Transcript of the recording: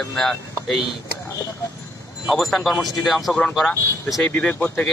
এই অবস্থান কর্মসূচিতে অংশগ্রহণ করা। তো সেই বিবেকবোধ থেকে।